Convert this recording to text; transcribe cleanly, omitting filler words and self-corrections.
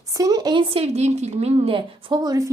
Senin en sevdiğin filmin ne? Favori